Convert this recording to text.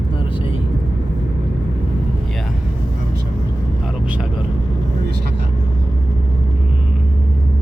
আপনার সেই ইয়া আরব সাগর। আরব সাগর। ওই শাখা।